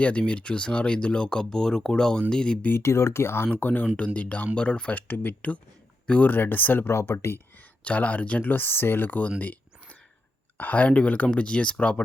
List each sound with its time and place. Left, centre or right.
0.0 s speech: left
2.6 s speech: left
3.5 s speech: left
4.9 s speech: left
6.3 s speech: left
6.8 s speech: left
7.9 s speech: left
9.0 s speech: left
10.6 s speech: left